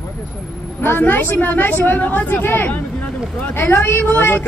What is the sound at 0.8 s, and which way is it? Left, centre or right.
Speech, left.